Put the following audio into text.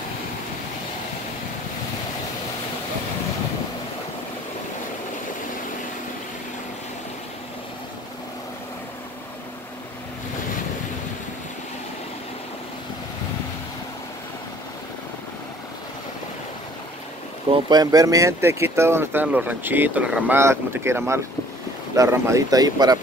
Como pueden ver, mi gente, aquí está donde están los ranchitos, las ramadas, como te quiera mal. La ramadita ahí para